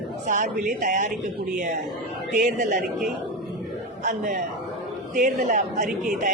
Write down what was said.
சார்பிலே தயாரிக்கக்கூடிய தேர்தல் அறிக்கை, அந்த தேர்தல் அறிக்கை.